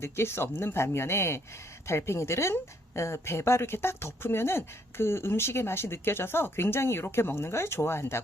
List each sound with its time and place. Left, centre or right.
0.0 s speech: left